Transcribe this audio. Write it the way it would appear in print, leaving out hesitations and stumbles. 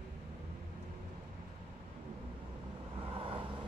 (no speech)